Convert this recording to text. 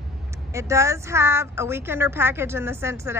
It does have a weekender package in the sense that it